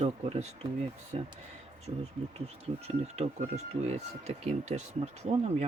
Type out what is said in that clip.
Хто користується, чогось Bluetooth включений, хто користується таким теж смартфоном, я